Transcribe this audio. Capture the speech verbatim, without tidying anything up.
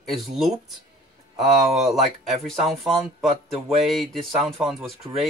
Is looped, uh, like every sound font, but the way this sound font was created.